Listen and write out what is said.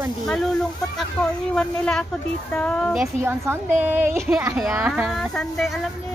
Malulungkot ako, iwan nila ako dito. Hindi, see you on Sunday. Ayan. Ah, Sunday, alam niyo.